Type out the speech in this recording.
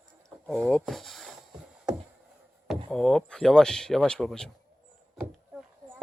Hop. Hop. Yavaş yavaş babacığım.